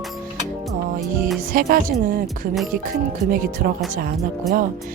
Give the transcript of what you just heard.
이 세 가지는 큰 금액이 들어가지 않았고요.